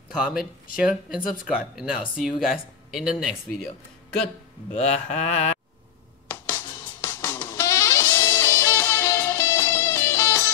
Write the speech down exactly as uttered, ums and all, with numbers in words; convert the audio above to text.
comment, share, and subscribe. And I'll see you guys in the next video. Goodbye.